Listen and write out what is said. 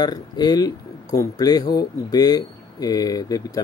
El complejo B de vitamina.